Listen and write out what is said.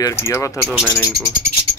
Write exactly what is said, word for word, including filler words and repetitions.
किया हुआ था तो मैंने इनको।